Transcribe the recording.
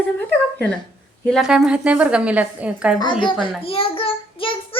माहिती का आपल्याला? हिला काय माहित नाही बरं का, मीला काय बोलली पण नाही. एक.